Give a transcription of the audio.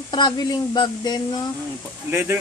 Traveling bag din, no? Leather.